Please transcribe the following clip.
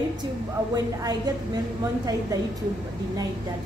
YouTube, when I get monetized, the YouTube denied that.